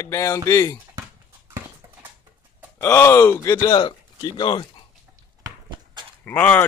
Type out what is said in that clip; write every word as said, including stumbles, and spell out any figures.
Down D. Oh, good job. Keep going. March.